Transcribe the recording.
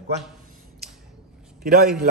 Quá. Thì đây là.